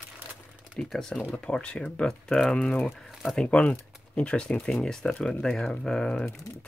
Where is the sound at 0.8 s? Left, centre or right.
Centre.